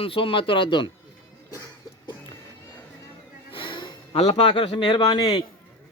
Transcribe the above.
সুম্মা তুরাদ্দুন। আল্লাহ পাকের মেহেরবানি।